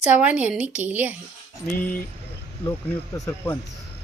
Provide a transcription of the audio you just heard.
चव्हाण यांनी केली आहे. मी लोकनियुक्त सरपंच.